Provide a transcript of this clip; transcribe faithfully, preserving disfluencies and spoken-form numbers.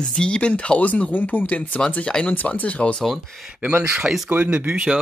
siebentausend Ruhmpunkte in zwanzig einundzwanzig raushauen, wenn man scheiß goldene Bücher